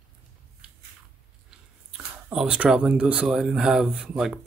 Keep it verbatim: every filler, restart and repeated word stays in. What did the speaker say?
I was traveling though, so I didn't have like